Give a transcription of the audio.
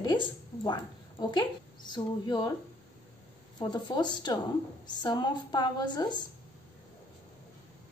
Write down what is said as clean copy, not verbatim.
Is 1. Okay, so here for the first term, sum of powers is